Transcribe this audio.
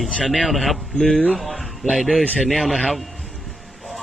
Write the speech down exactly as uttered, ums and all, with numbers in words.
Channel นะครับ หรือ Rider Channel นะครับ